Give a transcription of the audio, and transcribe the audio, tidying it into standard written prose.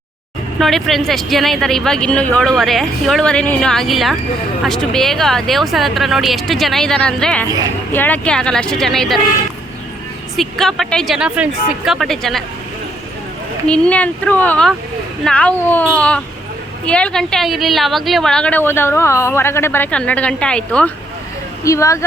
ನೋಡಿ ಫ್ರೆಂಡ್ಸ್, ಎಷ್ಟು ಜನ ಇದ್ದಾರೆ ಇವಾಗ. ಇನ್ನೂ 7:30, 7:30ನೂ ಇನ್ನೂ ಆಗಿಲ್ಲ. ಅಷ್ಟು ಬೇಗ ದೇವಸ್ಥಾನ ಹತ್ರ ನೋಡಿ ಎಷ್ಟು ಜನ ಇದ್ದಾರೆ ಅಂದರೆ ಹೇಳೋಕ್ಕೆ ಆಗಲ್ಲ, ಅಷ್ಟು ಜನ ಇದ್ದಾರೆ. ಸಿಕ್ಕಾಪಟ್ಟೆ ಜನ ಫ್ರೆಂಡ್ಸ್, ಸಿಕ್ಕಾಪಟ್ಟೆ ಜನ. ನಿನ್ನೆ ಅಂತೂ ನಾವು 7 ಗಂಟೆ ಆಗಿರಲಿಲ್ಲ, ಆವಾಗಲೇ ಒಳಗಡೆ ಹೋದವರು ಹೊರಗಡೆ ಬರೋಕ್ಕೆ 12 ಗಂಟೆ ಆಯಿತು ಇವಾಗ.